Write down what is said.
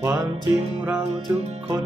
ความจริงเราทุกคน